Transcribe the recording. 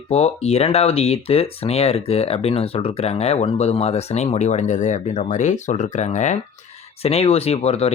இப்போது இரண்டாவது ஈத்து சினையாக இருக்குது அப்படின்னு வந்து சொல்லியிருக்கிறாங்க. 9 மாத சினை முடிவடைந்தது அப்படின்ற மாதிரி சொல்லியிருக்கிறாங்க. சினை ஊசியை பொறுத்த.